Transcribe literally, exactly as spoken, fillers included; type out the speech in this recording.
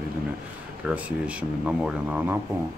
Видами красивейшими на море, на Анапу.